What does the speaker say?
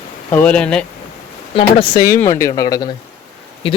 അതുപോലെ തന്നെ നമ്മുടെ സെയിം വണ്ടി ഉണ്ടോ കിടക്കുന്നത്. ഇത്.